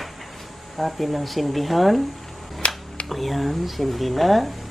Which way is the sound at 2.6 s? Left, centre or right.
Left.